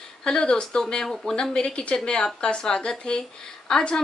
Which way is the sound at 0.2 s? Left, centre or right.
Centre.